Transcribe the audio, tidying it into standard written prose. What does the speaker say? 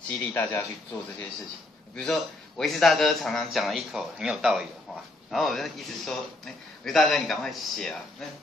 激励大家去做这些事情。比如说维斯大哥常常讲了一口很有道理的话，然后我就一直说，哎，维斯大哥你赶快写啊，那。